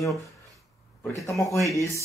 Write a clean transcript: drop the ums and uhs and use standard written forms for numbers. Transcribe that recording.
Porque tá uma correria.